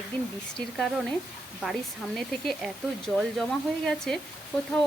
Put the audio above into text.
একদিন বৃষ্টির কারণে বাড়ির সামনে থেকে এত জল জমা হয়ে গেছে, কোথাও।